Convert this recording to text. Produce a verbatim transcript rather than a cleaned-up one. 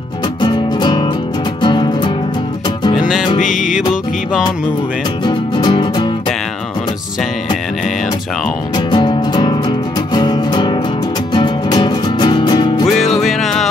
And them people keep on moving down to San Antone. Well, when I